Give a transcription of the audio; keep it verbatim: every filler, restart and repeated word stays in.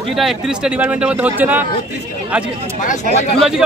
যেটা একত্রিশটা ডিপার্টমেন্টের মধ্যে হচ্ছে না আজকে। জুলজিক্যাল।